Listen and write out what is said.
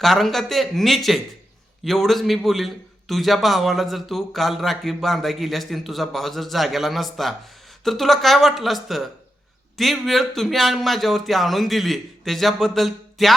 कारण का ते नीच आहेत. एवढंच मी बोलील. तुझ्या भावाला जर तू काल राखी बांधा गेली असती आणि तुझा भाव जर जाग्याला नसता तर तुला काय वाटलं असतं? ती वेळ तुम्ही माझ्यावरती आणून दिली त्याच्याबद्दल त्या.